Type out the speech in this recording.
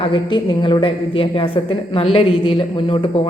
അകറ്റി നിങ്ങളുടെ വിദ്യാഭ്യാസത്തിന് നല്ല രീതിയിൽ മുന്നോട്ട് പോകണം.